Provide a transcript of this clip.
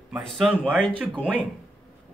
My son, why aren't you going?